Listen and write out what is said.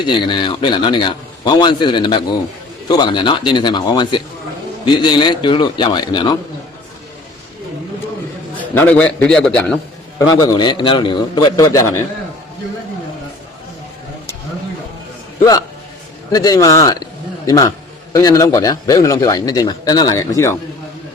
ကျင်ကနေတွေ့လားနောက်နေ့က116ဆိုတဲ့နံပါတ်ကိုထိုးပါခင်ဗျာနော်အကျဉ်း20မှာ116ဒီအကျဉ်းလဲကြိုလို့ရပါတယ်ခင်ဗျာနော်နောက်တစ်ကွက်ဒုတိယကွက်ပြမယ်နော်ပထမကွက်ကိုလည်းခင်ဗျားတို့တွေကိုတစ်ဝက်တစ်ဝက်ပြထားမယ်သူကနှစ်ကြိမ်မှာဒီမှာ၃ညနှလုံးပေါ့ဗျာဘဲဥနှလုံးဖြစ်သွားပြီနှစ်ကြိမ်မှာတန်းတန်းလာခဲ့မရှိတော့။